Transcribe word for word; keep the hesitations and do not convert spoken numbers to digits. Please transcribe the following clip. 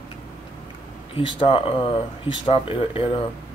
He stopped. Uh, he stopped at a, at a.